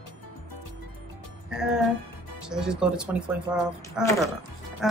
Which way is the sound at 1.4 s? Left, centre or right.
Centre.